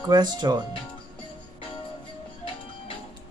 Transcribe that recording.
Question.